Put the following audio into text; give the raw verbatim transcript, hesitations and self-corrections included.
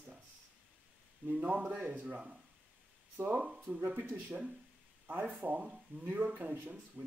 Estás? Mi nombre es Rama. So, through repetition, I formed neural connections with.